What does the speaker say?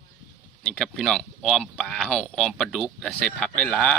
นี่ครับพี่น้องออมปลาเฮาออมปลาดุกใส่ผักหลา